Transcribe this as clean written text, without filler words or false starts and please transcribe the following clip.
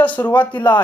सुरुवातीला.